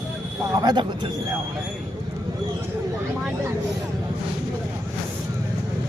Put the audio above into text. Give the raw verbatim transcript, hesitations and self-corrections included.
পা ব্যথা করতেছিল। মারবে।